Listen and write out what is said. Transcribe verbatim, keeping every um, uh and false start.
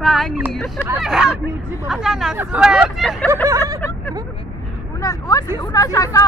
Spanish. Hata na sweat. Una what unashangaa.